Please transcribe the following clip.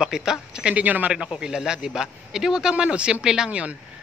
Kita? Tsaka hindi nyo naman rin ako kilala, di ba? Eh di wag kang manood, simple lang yon.